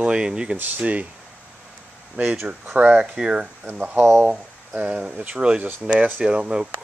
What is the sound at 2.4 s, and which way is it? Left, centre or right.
Speech, right.